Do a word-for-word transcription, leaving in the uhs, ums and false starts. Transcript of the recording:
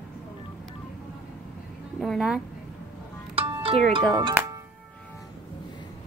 No, we're not. Here we go.